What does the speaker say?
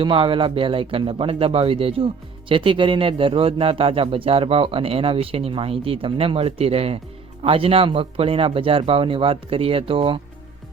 બાજુમાં આવેલા બેલ આઇકનને પણ દબાવી દેજો, જેથી કરીને દરરોજના તાજા બજાર ભાવ અને એના વિશેની માહિતી તમને મળતી રહે. આજના મગફળીના બજાર ભાવની વાત કરીએ તો.